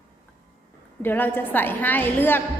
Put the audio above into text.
เดี๋ยวเราจะใส่ให้เลือก